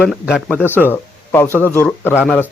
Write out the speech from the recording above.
घाटमाथ्यासह पावसाचा जोर राहणार.